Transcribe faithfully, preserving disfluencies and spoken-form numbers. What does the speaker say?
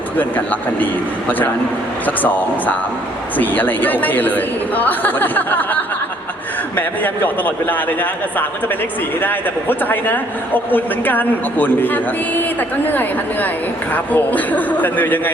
เพื่อนกันรักกันดี เพราะฉะนั้นสักสองสามสี่อะไรอย่างเงี้ยโอเคเลย ไม่ไม่สี่เพราะ ผมว่าดี แหมพยายามหยอดตลอดเวลาเลยนะแต่สามก็จะเป็นเลขสี่ให้ได้ แต่ผมเข้าใจนะอบอุ่นเหมือนกัน ขอบคุณดี แฮป ฮะ ปี้แต่ก็เหนื่อยค่ะเหนื่อย ครับผม แต่เหนื่อยยังไง